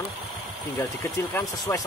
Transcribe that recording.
Tinggal dikecilkan sesuai.